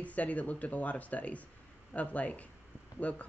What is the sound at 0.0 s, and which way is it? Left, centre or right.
Speech, left.